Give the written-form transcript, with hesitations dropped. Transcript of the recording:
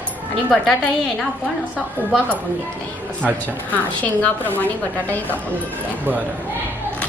आणि बटाटाही आहे ना आपण असा उभा कापून घेतलाय असं. हां, शेंगाप्रमाणे बटाटाही कापून घेतलाय. बरं.